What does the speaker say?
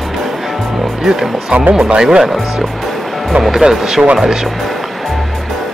もう言うても3本もないぐらいなんですよ。こんな持って帰ったらしょうがないでしょ。